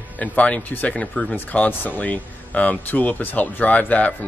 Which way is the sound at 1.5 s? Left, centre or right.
Left.